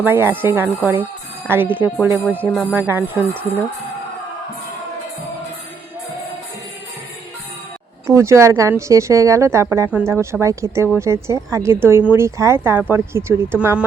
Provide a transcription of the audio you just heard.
সবাই আসে গান করে। আর এদিকে কোলে বসে মামা গান শুনছিল। পুজো আর গান শেষ হয়ে গেল। তারপর এখন দেখো সবাই খেতে বসেছে। আগে দই মুড়ি খায়, তারপর খিচুড়ি। তো মামা।